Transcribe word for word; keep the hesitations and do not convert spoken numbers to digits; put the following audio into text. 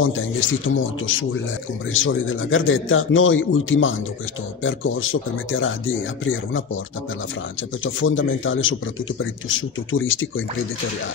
Ha investito molto sul comprensorio della Gardetta, noi ultimando questo percorso permetterà di aprire una porta per la Francia, perciò fondamentale soprattutto per il tessuto turistico e imprenditoriale.